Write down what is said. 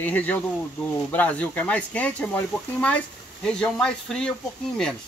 Tem região do Brasil que é mais quente, molha um pouquinho mais. Região mais fria, um pouquinho menos.